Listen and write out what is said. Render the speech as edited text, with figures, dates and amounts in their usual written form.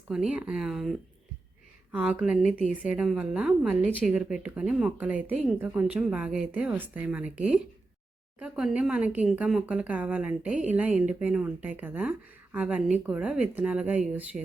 కొని ఆకులన్నీ తీసేయడం వల్ల మళ్ళీ చిగురు పెట్టుకొని మొక్కలు అయితే ఇంకా కొంచెం బాగా అయితే వస్తాయి మనకి. ఇంకా కొన్ని మనకి ఇంకా మొక్కలు కావాలంటే ఇలా ఎండిపోయిన ఉంటాయి కదా, అవన్నీ కూడా విత్తనాలుగా యూజ్.